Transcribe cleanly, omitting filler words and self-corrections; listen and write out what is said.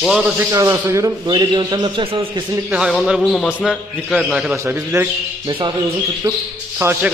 Bu arada tekrardan söylüyorum, böyle bir yöntem yapacaksanız kesinlikle hayvanlara vurmamasına dikkat edin arkadaşlar. Biz bilerek mesafeyi uzun tuttuk. Karşıya